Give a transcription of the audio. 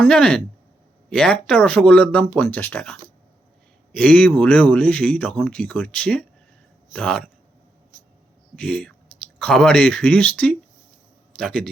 জানেন? একটা রসগোল্লার দাম 50 টাকা। এই বলে বলে সেই তখন কি করছে, তার যে খাবারের ফিরিস্তি তাকে।